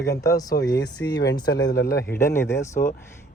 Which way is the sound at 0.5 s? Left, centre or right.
Left.